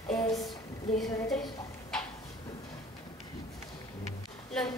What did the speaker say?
Es divisor de 3. Lo